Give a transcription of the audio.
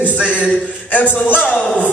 He said, and to love.